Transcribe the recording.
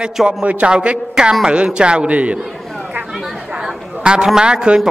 ជាប់មើលចៅគេកម្មរឿងចៅទៀត។ អាត្មាឃើញ។